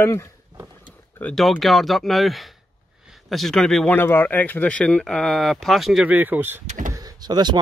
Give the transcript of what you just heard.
Got the dog guard up now. This is going to be one of our Xpedition passenger vehicles. So this one.